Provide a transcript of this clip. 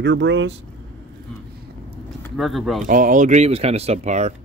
Burger Bros? Burger Bros. I'll agree it was kind of subpar.